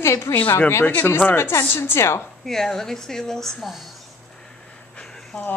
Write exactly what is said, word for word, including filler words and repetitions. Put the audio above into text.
Okay, Primo, Grandma give gonna break some you some hearts. attention too. Yeah, let me see a little smile.